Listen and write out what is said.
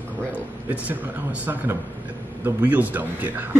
Grill. It's not gonna. The wheels don't get hot.